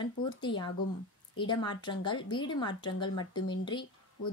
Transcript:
பூர்த்தியாகும். இடமாற்றங்கள், வீடு மாற்றங்கள் மட்டுமின்றி.